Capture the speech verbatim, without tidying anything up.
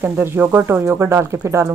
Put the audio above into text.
अंदर योगर्ट और योगर्ट डाल के फिर डालूँगी।